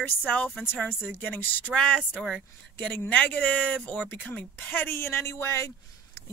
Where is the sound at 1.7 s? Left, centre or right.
Centre; by 5.7 s left.